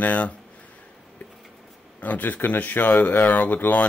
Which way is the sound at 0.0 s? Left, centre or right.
Left.